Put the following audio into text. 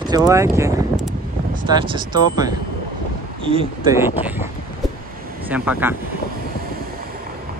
Ставьте лайки, ставьте стопы и тейки. Всем пока.